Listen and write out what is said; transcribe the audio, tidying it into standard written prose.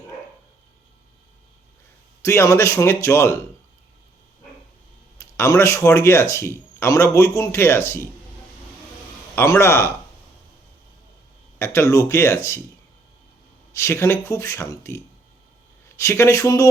তুই আমাদের সঙ্গে চল, আমরা স্বর্গে আছি, আমরা বৈকুণ্ঠে আছি, আমরা একটা লোকে আছি, সেখানে খুব শান্তি, সেখানে সুন্দর।